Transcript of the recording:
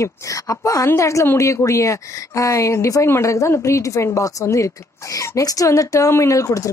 அப்போ அந்த இடத்துல முடியக்கூடிய டிஃபைன் பண்ணுறதுக்கு தான் அந்த pre define box வந்து இருக்குது. நெக்ஸ்ட் வந்து டெர்மினல் கொடுத்துருக்கு.